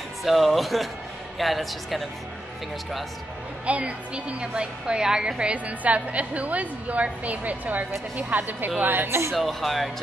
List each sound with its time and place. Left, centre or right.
0.2 s speech: centre
3.6 s a woman's voice: right
9.3 s speech: centre